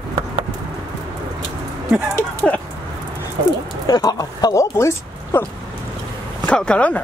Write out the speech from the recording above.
Hello? Hello, please. Come on.